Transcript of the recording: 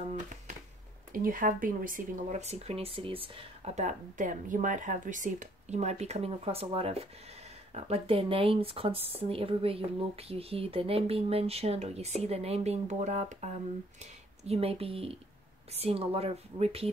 And you have been receiving a lot of synchronicities about them. You might be coming across a lot of like their names constantly everywhere you look, you hear their name being mentioned or you see their name being brought up. You may be seeing a lot of repeated